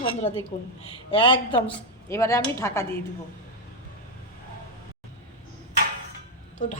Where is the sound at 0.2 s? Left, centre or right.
Left.